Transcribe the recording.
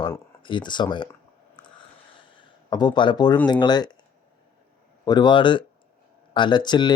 ഈ സമയം. അപ്പോൾ പലപ്പോഴും നിങ്ങളെ ഒരുപാട് അലച്ചിൽ.